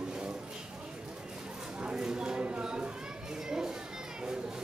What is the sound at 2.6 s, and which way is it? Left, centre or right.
Children playing, centre.